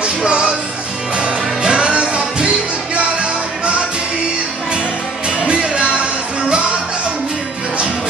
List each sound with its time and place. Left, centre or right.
0.0 s music: right
5.4 s music: right